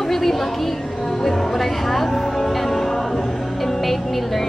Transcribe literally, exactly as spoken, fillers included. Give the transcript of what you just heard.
Really lucky with what I have, and it made me learn.